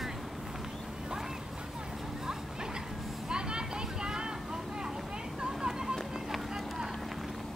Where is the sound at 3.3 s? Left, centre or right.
Right.